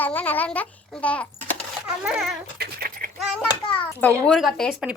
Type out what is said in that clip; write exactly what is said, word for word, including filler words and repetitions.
நல்லா இருந்தா இந்த அம்மா. இப்போ ஊறுகாய் டேஸ்ட் பண்ணி.